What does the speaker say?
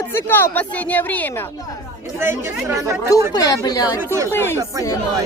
ТЦК в последнее время. Тупые, блядь, тупые все.